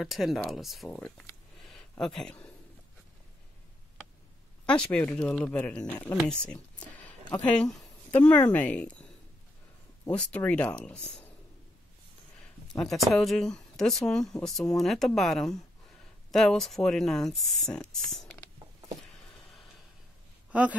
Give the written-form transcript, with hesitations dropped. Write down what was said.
$10 for it. Okay. I should be able to do a little better than that. Let me see. Okay. The mermaid was $3. Like I told you, this one was the one at the bottom. That was 49 cents. Okay.